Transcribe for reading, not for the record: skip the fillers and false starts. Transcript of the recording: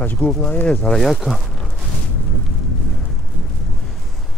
Jakaś główna jest, ale jaka?